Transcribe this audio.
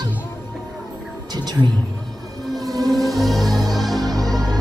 To dream.